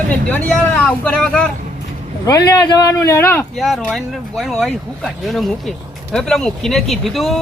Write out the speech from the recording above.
મેલ્યો ને યાર, આવું કર્યા વગર. રોલ લેવા જવાનું લેડો. યાર, રોઈન બોઈન હોય હું કાઢ્યો ને મૂકી. હવે પેલા મુખીને કીધું તું.